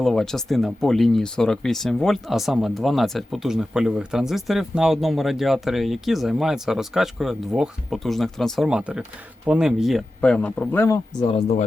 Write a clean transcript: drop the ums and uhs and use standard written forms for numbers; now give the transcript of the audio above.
Силова частина по лінії 48 вольт, а саме 12 потужних польових транзисторів на одному радіаторі, які займаються розкачкою двох потужних трансформаторів. По ним є певна проблема. Зараз давайте.